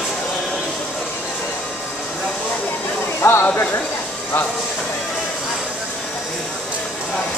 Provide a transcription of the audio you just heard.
हाँ।